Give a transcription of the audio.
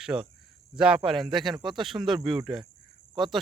যা পারেন। দেখেন কত সুন্দর ভিউটা, কত।